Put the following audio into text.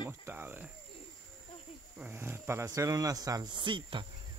¿Cómo está? Para hacer una salsita.